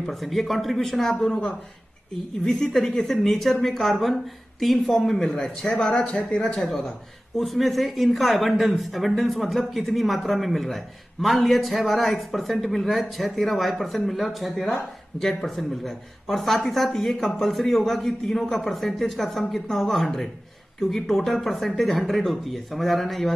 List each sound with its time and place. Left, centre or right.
0.0 s speech: centre
7.3 s speech: centre